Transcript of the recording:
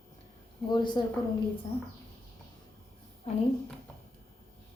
गोलसर करून घ्यायचा आणि.